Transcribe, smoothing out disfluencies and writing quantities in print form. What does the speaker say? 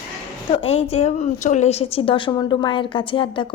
তো এই যে চলে এসেছি দশমুণ্ডু মায়ের কাছে। আর দেখো।